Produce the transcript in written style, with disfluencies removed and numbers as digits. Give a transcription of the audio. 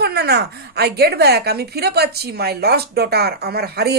না না, I get back, আমি ফিরে পাচ্ছি, my lost daughter, আমার হারিয়ে।